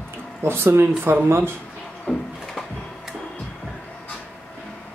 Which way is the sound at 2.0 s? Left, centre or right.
Centre.